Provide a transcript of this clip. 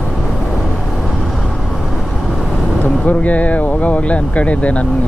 ತುಮಕೂರಿಗೆ ಹೋಗೋವಾಗಲೇ ಅಂದ್ಕೊಂಡಿದ್ದೆ. ನನ್ನ.